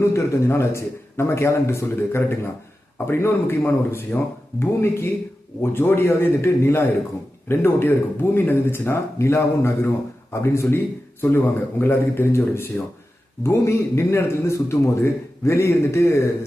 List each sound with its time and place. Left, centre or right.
0.0 s a man's voice: left